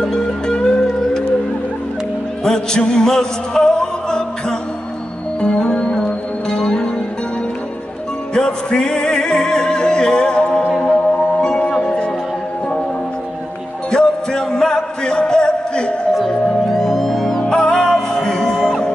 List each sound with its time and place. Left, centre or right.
0.0 s music: centre
2.4 s music: centre
8.4 s music: centre
11.8 s music: left
13.8 s music: centre
16.8 s music: centre
17.4 s music: centre